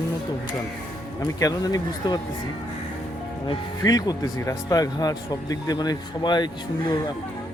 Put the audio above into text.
উন্নত ভুটান। আমি কেন জানি বুঝতে পারতেছি, মানে ফিল করতেছি রাস্তাঘাট সব দিক দিয়ে, মানে সবাই কি সুন্দর।